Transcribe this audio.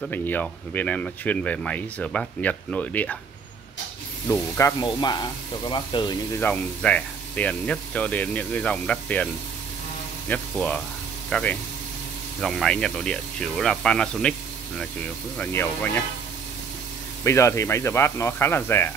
Rất là nhiều. Bên em chuyên về máy rửa bát Nhật nội địa, đủ các mẫu mã cho các bác, từ những cái dòng rẻ tiền nhất cho đến những cái dòng đắt tiền nhất của các cái dòng máy Nhật nội địa, chủ yếu là Panasonic là chủ yếu rất là nhiều các bác nhé. Bây giờ thì máy rửa bát nó khá là rẻ.